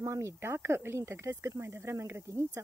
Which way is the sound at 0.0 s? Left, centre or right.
Right.